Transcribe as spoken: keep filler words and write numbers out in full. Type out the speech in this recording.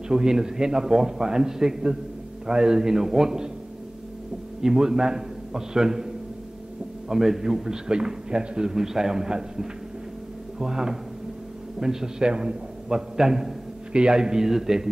Tog hendes hænder bort fra ansigtet, drejede hende rundt imod mand og søn, og med et jubelskrig kastede hun sig om halsen på ham. Men så sagde hun: "Hvordan skal jeg vide dette?"